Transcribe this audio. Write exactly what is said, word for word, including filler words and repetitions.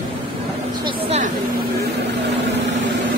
七三。